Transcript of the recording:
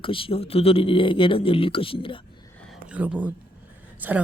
것이요 두드리는 이에게는 열릴 것이니라. 여러분, 사랑.